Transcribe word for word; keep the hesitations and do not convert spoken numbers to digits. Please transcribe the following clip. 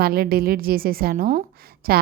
మళ్ళీ డిలీట్ చేసేసాను.